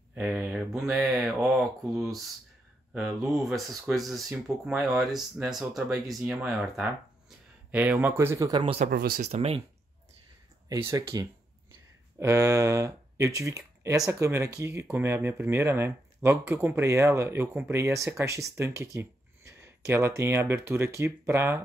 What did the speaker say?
Boné, óculos, luva, essas coisas assim um pouco maiores nessa outra bagzinha maior, tá? Uma coisa que eu quero mostrar pra vocês também é isso aqui. Eu tive que... Essa câmera aqui, como é a minha primeira, né? Logo que eu comprei ela, eu comprei essa caixa estanque aqui, que ela tem a abertura aqui pra